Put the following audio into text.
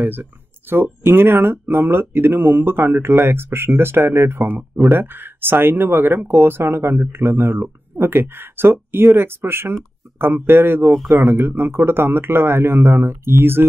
Z. So ഇങ്ങനെയാണ് നമ്മൾ ഇതിനു മുമ്പ് കണ്ടിട്ടുള്ള എക്സ്പ്രഷന്റെ സ്റ്റാൻഡേർഡ് ഫോം. ഇവിടെ സൈനിന് പകരം കോസ് ആണ് കണ്ടിട്ടുള്ളതെന്നേ ഉള്ളൂ. ഓക്കെ, സോ ഈ ഒരു എക്സ്പ്രഷൻ കമ്പയർ ചെയ്ത് നോക്കുകയാണെങ്കിൽ നമുക്കിവിടെ തന്നിട്ടുള്ള വാല്യൂ എന്താണ്? E0.